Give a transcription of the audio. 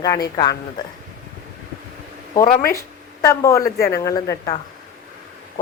ഈ കാണുന്നത്. പുറമെ ഇഷ്ടം പോലെ ജനങ്ങളുണ്ട് കേട്ടോ.